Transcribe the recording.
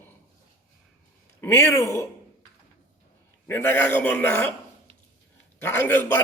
మీరు నిన్నగాక మొన్న కాంగ్రెస్ పార్టీ.